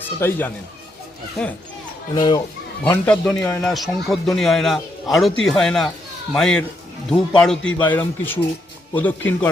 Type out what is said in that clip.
সেটাই জানেন। হ্যাঁ, মানে ঘণ্টার ধ্বনি হয় না, শঙ্খধ্বনি হয় না, আরতি হয় না, মায়ের ধূপ আরতি বা এরম কিছু প্রদক্ষিণ করা।